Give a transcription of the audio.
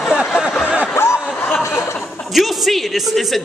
You'll see it. It's a